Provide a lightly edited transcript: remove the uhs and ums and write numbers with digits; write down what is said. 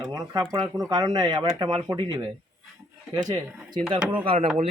মন খারাপ করার কোনো কারণ নেই, আবার একটা মাল পটিয়ে নেবে, ঠিক আছে? চিন্তার কোনো কারণ নেই।